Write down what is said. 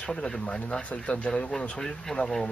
소리가 좀 많이 나서 일단 제가 요거는 소리 부분하고.